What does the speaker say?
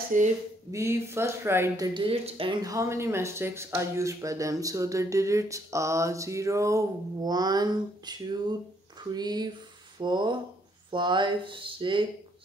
Say we first write the digits and how many matchsticks are used by them. So the digits are 0, 1, 2, 3, 4, 5, 6,